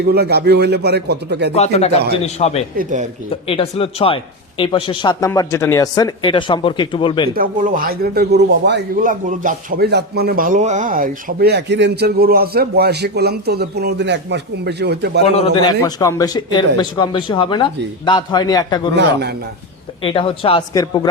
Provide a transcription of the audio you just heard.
এগুলো গাভী হইলে পারে কত টাকা দিয়ে কিনতে কত টাকার হয়। জিনিস হবে। এটা আর কি। তো এটা ছিল 6। এই পাশে 7 নাম্বার যেটা নিয়ে আসছেন, এটা সম্পর্কে একটু বলবেন। এটা হলো হাই গ্রেডের গরু বাবা, এগুলা গরু জাত সবই জাত মানে ভালো। হ্যাঁ, সবই একই রেঞ্জের গরু আছে। বয়সে করলাম তো যে 15 দিন এক মাস কম বেশি হতে পারে। 15 দিন এক মাস কম বেশি, এর বেশি কম বেশি হবে না। জি। দাঁত হয়নি একটা গরু? না না না। এটা হচ্ছে আজকের প্রোগ্রাম।